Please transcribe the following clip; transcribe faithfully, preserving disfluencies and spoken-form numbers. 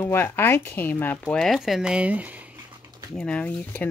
What I came up with, and then, you know, you can